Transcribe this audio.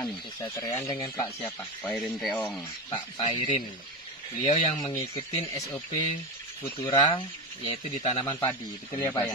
Desa Terean dengan Pak siapa? Pairin Teong. Pak Pairin. Beliau yang mengikuti SOP Futura, yaitu di tanaman padi. Betul ya Pak ya?